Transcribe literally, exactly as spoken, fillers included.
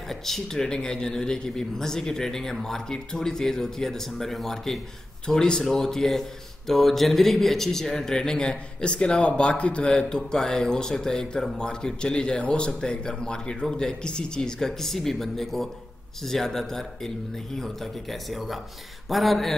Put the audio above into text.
अच्छी ट्रेडिंग है जनवरी की भी, मज़े की ट्रेडिंग है। मार्केट थोड़ी तेज़ होती है दिसंबर में, मार्केट थोड़ी स्लो होती है, तो जनवरी की भी अच्छी ट्रेडिंग है। इसके अलावा बाकी तो है तुक्का है, हो सकता है एक तरफ मार्केट चली जाए, हो सकता है एक तरफ मार्केट रुक जाए। किसी चीज़ का किसी भी बंदे को ज़्यादातर इल्म नहीं होता कि कैसे होगा। बहरहाल।